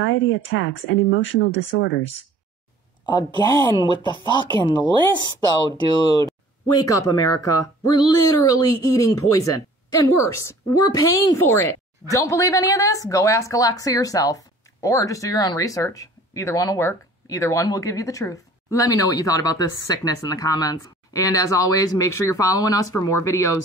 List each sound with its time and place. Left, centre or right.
0.0 s speech: left
3.1 s speech: centre
6.2 s speech: centre